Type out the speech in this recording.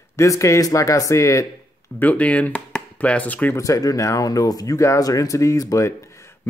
This case, like I said, built-in plastic screen protector. Now, I don't know if you guys are into these, but